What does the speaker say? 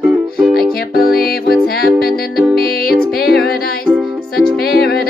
I can't believe what's happening to me. It's paradise, such paradise.